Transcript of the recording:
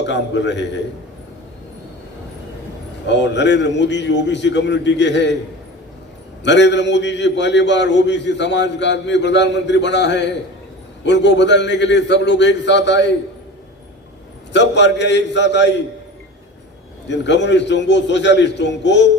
काम कर रहे हैं। और नरेंद्र मोदी जी ओबीसी कम्युनिटी के हैं। नरेंद्र मोदी जी पहली बार ओबीसी समाज का आदमी प्रधानमंत्री बना है। उनको बदलने के लिए सब लोग एक साथ आए, सब पार्टियां एक साथ आई। जिन कम्युनिस्टों को, सोशलिस्टों को।